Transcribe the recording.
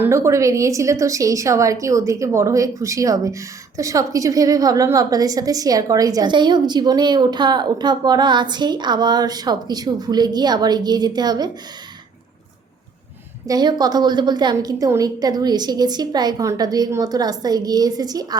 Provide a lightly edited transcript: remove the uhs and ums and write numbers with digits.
করে বেরিয়েছিল, তো সেই সব আর কি, ও দেখে বড় হয়ে খুশি হবে। তো সব কিছু ভেবে ভাবলাম আপনাদের সাথে শেয়ার করাই যায়। যাই হোক, জীবনে ওঠা ওঠা পড়া আছেই, আবার সব কিছু ভুলে গিয়ে আবার এগিয়ে যেতে হবে। যাই হোক, কথা বলতে বলতে আমি কিন্তু অনেকটা দূর এসে গেছি, প্রায় ঘন্টা দুয়েক মতো রাস্তা এগিয়ে এসেছি।